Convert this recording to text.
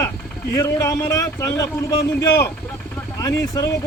की हे रोड आम्हाला चांगला पूल बांधून द्यावा आणि सर्व.